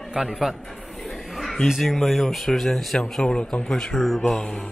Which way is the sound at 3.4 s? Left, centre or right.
Left.